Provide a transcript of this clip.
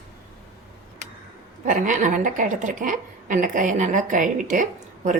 பாருங்கள், நான் வெண்டைக்காய் எடுத்திருக்கேன். வெண்டைக்காயை நல்லா கழுவிட்டு ஒரு